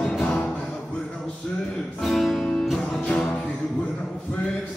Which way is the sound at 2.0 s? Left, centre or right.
Centre.